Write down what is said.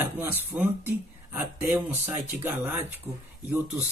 Algumas fontes, até um site galáctico e outros.